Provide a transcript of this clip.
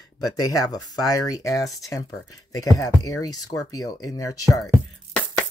But they have a fiery ass temper. They could have Aries, Scorpio in their chart.